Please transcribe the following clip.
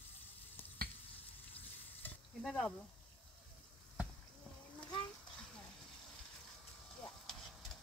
یه بابا.